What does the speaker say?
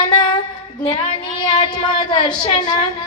ज्ञानी आत्मदर्शन.